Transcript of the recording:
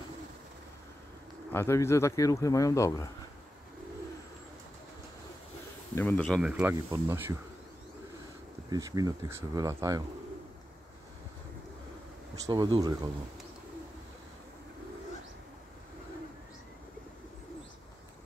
Ale to widzę, takie ruchy mają dobre. Nie będę żadnej flagi podnosił. Te 5 minut niech sobie wylatają. Pocztowe dłużej chodzą.